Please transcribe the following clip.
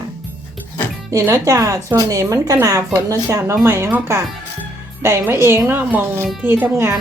นี่เนาะจ้าช่วงนี้มันก็หนาฝนเนาะจ้าหน่อไม้เฮากะ ได้มาเองเนาะหมองที่ทำงาน